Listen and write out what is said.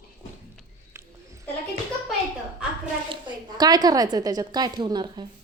त्याला किती कप्प येतं? 11 कप्प येतात. काय करायचंय त्याच्यात? काय ठेवणार काय?